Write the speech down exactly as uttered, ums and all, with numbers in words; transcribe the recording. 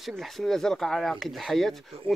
السي بن الحسن لازال على قيد الحياة.